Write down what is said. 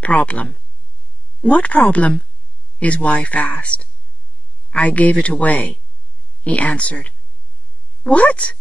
Problem. "What problem?" his wife asked. "I gave it away," he answered. "What?"